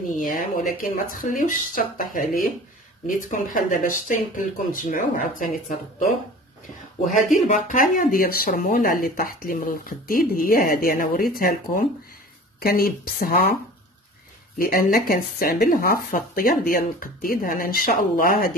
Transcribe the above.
أيام، ولكن ما تخليوش الشتا طيح عليه. ملي تكون بحال دابا الشتا يمكن لكم تجمعوه عاوتاني تردوه. وهذه البقايا ديال الشرموله اللي طاحت لي من القديد هي هذه، أنا وريتها لكم، كنيبسها لأن كنستعملها في الطياب ديال القديد. أنا ان شاء الله هذه.